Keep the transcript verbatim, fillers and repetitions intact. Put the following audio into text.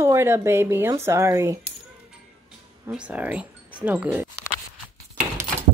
Tore it up, baby. I'm sorry. I'm sorry. It's no good.